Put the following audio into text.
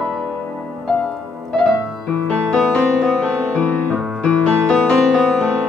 (no speech)